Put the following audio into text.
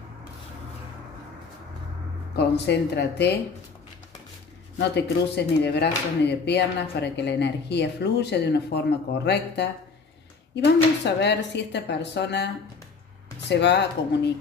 Concéntrate. No te cruces ni de brazos ni de piernas para que la energía fluya de una forma correcta. Y vamos a ver si esta persona se va a comunicar.